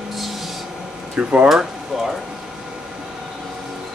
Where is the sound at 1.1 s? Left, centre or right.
Right.